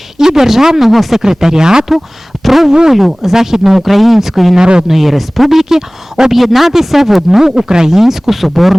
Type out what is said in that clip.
І Державного секретаріату про волю Західноукраїнської Народної Республіки об'єднатися в одну Українську Соборну.